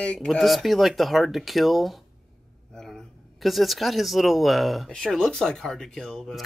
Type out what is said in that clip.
Would this be like the Hard to Kill? I don't know. Because it's got his little... It sure looks like Hard to Kill, but... It's